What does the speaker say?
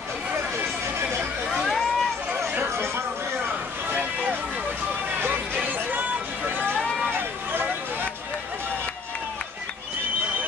Eso, mano mía.